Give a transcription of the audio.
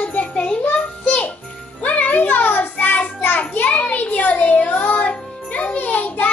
¿Nos despedimos? Sí. Bueno, amigos, hasta aquí el vídeo de hoy. No olvidéis.